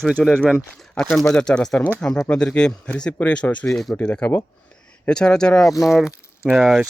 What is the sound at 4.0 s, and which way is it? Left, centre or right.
Speech, centre.